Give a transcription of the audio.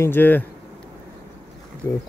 이제 그